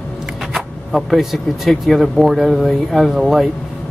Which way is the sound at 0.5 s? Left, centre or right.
Centre.